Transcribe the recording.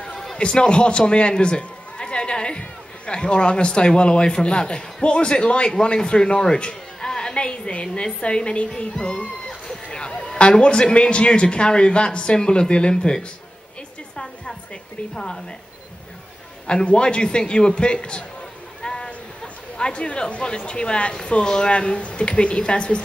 It's not hot on the end, is it? I don't know. Okay, all right, I'm going to stay well away from that. What was it like running through Norwich? Amazing. There's so many people. Yeah. And what does it mean to you to carry that symbol of the Olympics? It's just fantastic to be part of it. And why do you think you were picked? I do a lot of voluntary work for the Community First.